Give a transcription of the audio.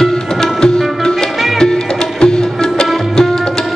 (no speech)